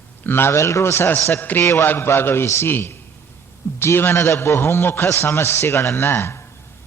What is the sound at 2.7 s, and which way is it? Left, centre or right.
A man's voice, left.